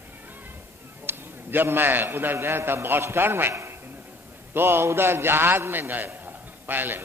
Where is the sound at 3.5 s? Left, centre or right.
Right.